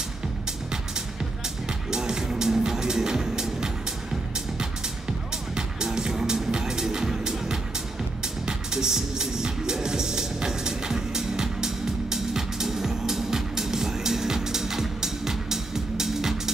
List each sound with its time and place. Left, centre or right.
1.9 s music: centre
5.5 s music: centre